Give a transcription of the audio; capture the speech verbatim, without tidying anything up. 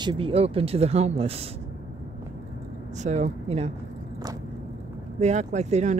Should be open to the homeless. So, you know, they act like they don't.